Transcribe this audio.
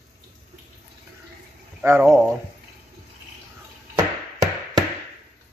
At all.